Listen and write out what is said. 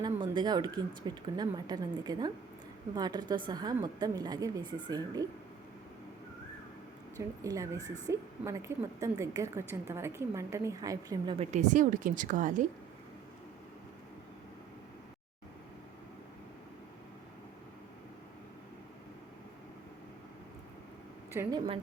మనం ముందుగా ఉడికించి పెట్టుకున్న మటన్ ఉంది కదా, వాటర్తో సహా మొత్తం ఇలాగే వేసేసేయండి. చూడండి, ఇలా వేసేసి మనకి మొత్తం దగ్గరకు వచ్చేంత వరకు మంటని హై ఫ్లేమ్లో పెట్టేసి ఉడికించుకోవాలి. చూడండి, మంట.